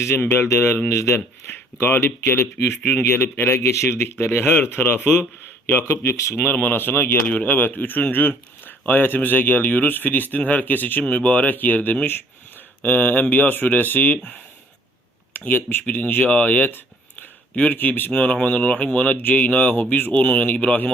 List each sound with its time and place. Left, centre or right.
0.2 s speech: left
0.4 s speech: left
1.5 s speech: left
5.8 s speech: left
6.3 s speech: left
6.7 s speech: left
7.3 s speech: left
11.0 s speech: left
11.5 s speech: left
15.3 s speech: left
17.5 s a man's voice: left
17.7 s speech: left
18.1 s speech: left